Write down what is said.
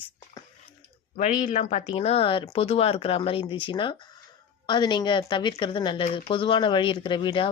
வழியெல்லாம் பார்த்தீங்கன்னா பொதுவாக இருக்கிற மாதிரி இருந்துச்சுன்னா அது நீங்கள் தவிர்க்கிறது நல்லது. பொதுவான வழி இருக்கிற வீடாக.